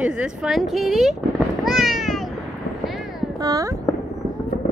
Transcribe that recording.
Is this fun, Katie? Huh?